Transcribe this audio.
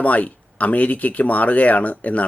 അമേരിക്കയ്ക്ക് മാറുകയാണ് എന്നാണ്.